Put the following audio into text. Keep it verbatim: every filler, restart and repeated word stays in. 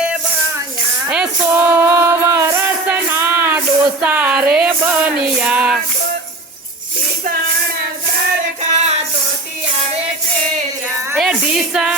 બન્યા. એ સો વરસના ડોસા રે બનિયા. ઢીસણ સરખા ધોતિયા રે પહેર્યા. એ ઢીસણ.